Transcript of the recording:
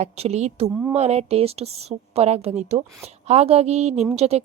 Actually ತುಂಬಾ taste ಸೂಪರಾಗಿ ಬಂದಿತ್ತು. ಹಾಗಾಗಿ ನಿಮ್ಮ ಜೊತೆ.